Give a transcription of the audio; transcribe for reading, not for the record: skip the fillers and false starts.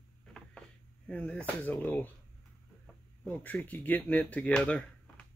And this is a little tricky getting it together.